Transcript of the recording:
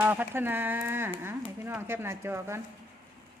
าวพัฒนาอ่ะให้พี่น้องแคปหน้าจอกัน